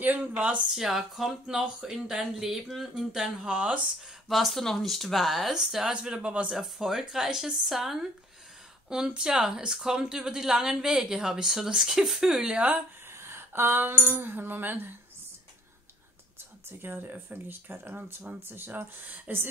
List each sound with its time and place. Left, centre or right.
0.0 s speech: right
0.7 s speech: centre
3.4 s speech: right
4.3 s speech: centre
6.5 s speech: centre
13.1 s a sound: right
14.2 s speech: right
16.8 s speech: right